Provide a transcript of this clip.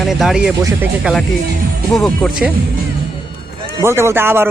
এখানে দাঁড়িয়ে বসে থেকে খেলাটি উপভোগ করছে। বলতে বলতে আবারও।